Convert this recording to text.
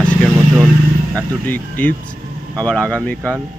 আজকের মতন এতটি টিপস, আবার আগামীকাল।